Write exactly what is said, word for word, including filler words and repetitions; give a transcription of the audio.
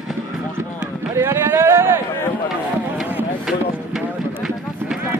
Allez, allez, allez, allez.